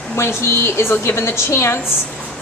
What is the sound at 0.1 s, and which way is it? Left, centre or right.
A woman's voice, left.